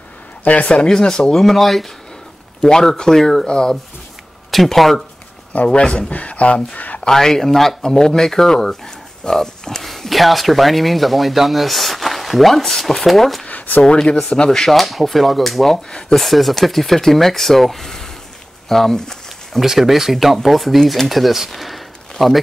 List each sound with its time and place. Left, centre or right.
0.7 s speech: centre
1.3 s speech: centre
3.4 s speech: centre
4.5 s speech: centre
5.7 s speech: left
7.1 s speech: centre
13.5 s a sound: left
13.8 s speech: centre
14.6 s speech: centre
18.7 s a sound: centre
19.6 s speech: centre
21.5 s a sound: centre
22.2 s speech: centre